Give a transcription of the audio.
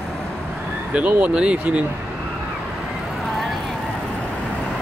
เดี๋ยวต้องวนมานี่อีกทีนึง